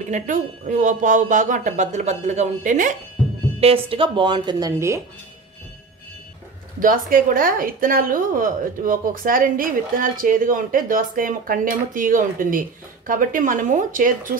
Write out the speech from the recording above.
ఉడికినట్టు ఓ పావు భాగం అట్లా బద్దలు బద్దలుగా ఉంటేనే టేస్ట్గా బాగుంటుందండి. దోసకాయ కూడా విత్తనాలు ఒక్కొక్కసారి అండి విత్తనాలు చేదుగా ఉంటే దోసకాయ ఏమో కండేమో తీయగా ఉంటుంది. కాబట్టి మనము చేదు.